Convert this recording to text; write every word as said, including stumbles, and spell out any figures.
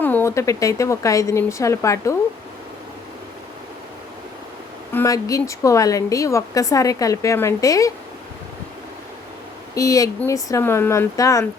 మూత పెట్టయితే ఒక ఐదు నిమిషాల పాటు మగ్గించుకోవాలండి. ఒక్కసారి కలిపామంటే ఈ ఎగ్ మిశ్రమం అంతా.